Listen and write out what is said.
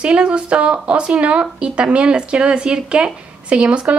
Si les gustó o si no, y también les quiero decir que seguimos con